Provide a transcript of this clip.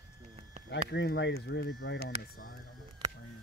That green light is really bright on the side on the plane.